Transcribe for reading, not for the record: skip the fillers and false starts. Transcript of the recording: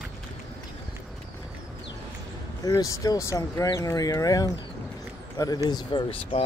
There is still some greenery around, but it is very sparse.